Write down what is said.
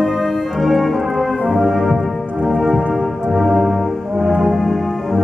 (no speech)